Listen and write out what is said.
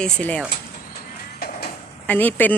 สิแล้ว อันนี้เป็น